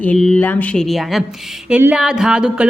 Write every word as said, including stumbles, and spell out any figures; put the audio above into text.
എല്ലാം ശരിയാണ്. എല്ലാ ധാതുക്കളും.